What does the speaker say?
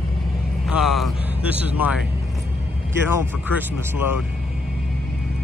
This is my get home for Christmas load.